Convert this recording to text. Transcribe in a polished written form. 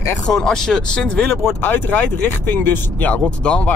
Echt gewoon als je Sint Willebrord uitrijdt richting dus ja, Rotterdam, waar